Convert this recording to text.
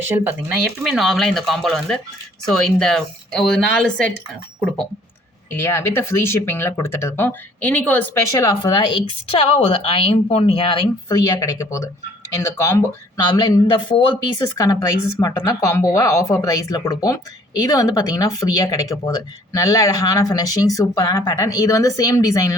Special பார்த்தீங்கன்னா, எப்பவுமே நார்மலாக இந்த காம்போவில் வந்து ஸோ இந்த ஒரு நாலு செட் கொடுப்போம் இல்லையா? வித் ஃப்ரீ ஷிப்பிங்கில் கொடுத்துட்டு இருக்கோம். இன்றைக்கி ஒரு ஸ்பெஷல் ஆஃபராக எக்ஸ்ட்ராவாக ஒரு ஐம்பொன் இயரிங் ஃப்ரீயாக கிடைக்க போகுது. இந்த காம்போ நார்மலாக இந்த ஃபோர் பீசஸ்க்கான ப்ரைஸஸ் மட்டும்தான் காம்போவாக ஆஃபர் ப்ரைஸில் கொடுப்போம். இது வந்து பார்த்திங்கன்னா ஃப்ரீயாக கிடைக்க போகுது. நல்ல அழகான ஃபினிஷிங், சூப்பரான பேட்டர்ன். இது வந்து சேம் டிசைனில்.